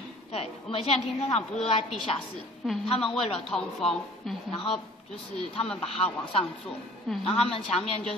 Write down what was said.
对，我们现在停车场不是在地下室，他们为了通风，然后就是他们把它往上做，然后他们墙面就。